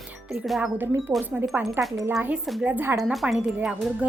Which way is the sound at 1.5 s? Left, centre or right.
Right.